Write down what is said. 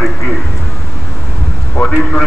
Again. For this.